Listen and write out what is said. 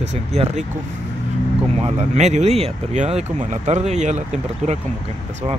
Se sentía rico como al mediodía, pero ya de como en la tarde ya la temperatura como que empezó a